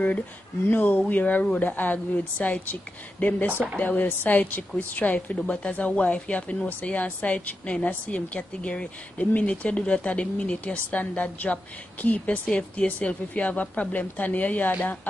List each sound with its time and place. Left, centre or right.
0.7 s a woman's voice: left